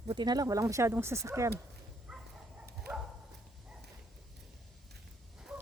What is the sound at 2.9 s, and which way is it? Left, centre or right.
Dog, right.